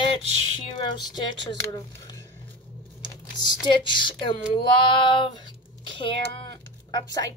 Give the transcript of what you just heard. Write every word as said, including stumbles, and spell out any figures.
Hero Stitch, has sort of Stitch in Love, cam upside.